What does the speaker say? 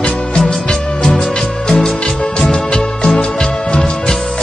(no speech)